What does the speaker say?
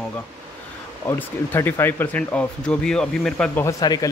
होगा। और उसके 35% ऑफ जो भी अभी मेरे पास बहुत सारे।